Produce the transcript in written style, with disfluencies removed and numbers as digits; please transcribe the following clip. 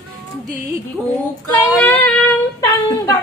Di ko kayang tanggapin.